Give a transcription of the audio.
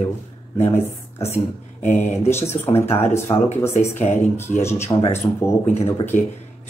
Né? Mas, assim, deixa seus comentários, fala o que vocês querem que a gente converse um pouco, entendeu? Porque